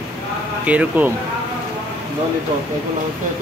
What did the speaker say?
কিরকম? ললিপপ এগুলো হচ্ছে।